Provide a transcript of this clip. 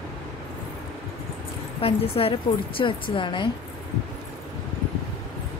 പഞ്ചസാര പൊടിച്ച് വെച്ചതാണേ.